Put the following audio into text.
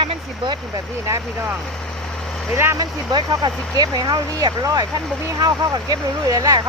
มันสิเบิดแบบนี้นะพี่น้อง เวลามันสิเบิดเขาก็สิเก็บให้เฮาเรียบร้อย คันบ่มีเฮาเขาก็เก็บลุยๆ ไล่ๆ เข